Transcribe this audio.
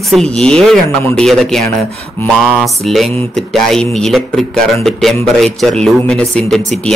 ഫിസിക്സിൽ 7 എണ്ണമുണ്ട്. ഏതൊക്കെയാണ്? Mass, length, time, electric current, temperature, luminous intensity.